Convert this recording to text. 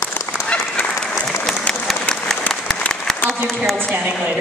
I'll do Carol Channing later.